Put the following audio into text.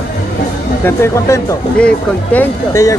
¿Te sentís contento? Sí, contento.